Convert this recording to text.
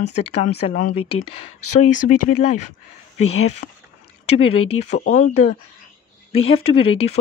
That comes along with it. So is with life. We have to be ready for